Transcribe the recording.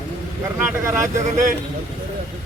ಕರ್ನಾಟಕ ರಾಜ್ಯದಲ್ಲಿ.